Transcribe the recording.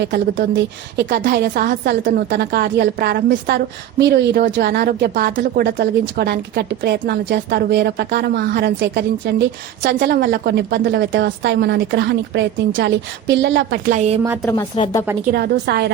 కలుగుతుంది. ఇక ధైర్య సాహసాలతో నూతన కార్యాలు ప్రారంభిస్తారు. మీరు ఈ రోజు అనారోగ్య బాధలు కూడా తొలగించుకోవడానికి గట్టి ప్రయత్నాలు చేస్తారు. వేరే ప్రకారం ఆహారం సేకరించండి. చంచలం వల్ల కొన్ని ఇబ్బందులు అయితే వస్తాయి. మనం నిగ్రహానికి ప్రయత్నించాలి. పిల్లల పట్ల ఏమాత్రం అశ్రద్ధ పనికిరాదు. సాయి.